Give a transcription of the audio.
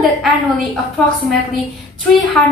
That annually approximately 300.